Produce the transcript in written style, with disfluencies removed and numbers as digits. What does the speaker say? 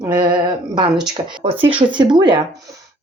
баночка. Оці, що цибуля,